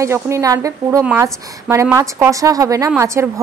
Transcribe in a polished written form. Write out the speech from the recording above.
যখনই নাড়বে পুরো মাছ, মানে মাছ কষা হবে না, মাছের।